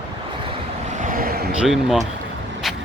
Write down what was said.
Джинма.